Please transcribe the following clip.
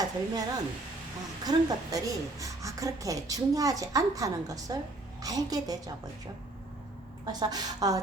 들면은 그런 것들이 그렇게 중요하지 않다는 것을 알게 되죠, 그죠? 그래서.